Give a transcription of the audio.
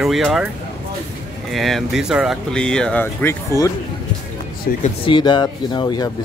Here we are, and these are actually Greek food. So you could see that, you know, we have this.